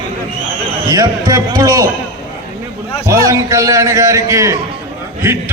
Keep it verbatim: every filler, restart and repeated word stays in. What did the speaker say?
ఎప్పెప్పుడు పవన్ కళ్యాణ్ గారికి హిట్.